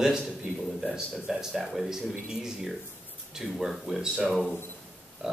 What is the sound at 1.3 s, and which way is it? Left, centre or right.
A man's voice, centre.